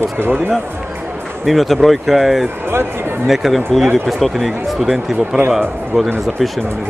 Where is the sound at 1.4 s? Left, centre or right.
Centre.